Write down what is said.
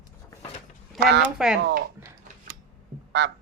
แทนน้องแฟน ก็ ครับ